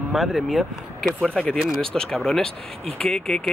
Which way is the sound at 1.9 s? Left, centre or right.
Centre.